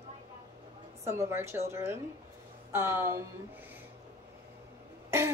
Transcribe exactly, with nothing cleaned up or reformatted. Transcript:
Some of our children. Um,